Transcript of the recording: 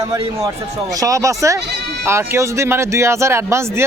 আমার imo, WhatsApp সব আছে। সব আছে। আর কেউ যদি মানে 2000 অ্যাডভান্স দিয়ে।